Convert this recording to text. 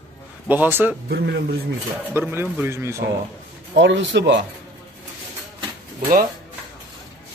Bahosi 1 million 100 ming so'm. 1 million 100 ming so'm. Org'isi bor. Bular.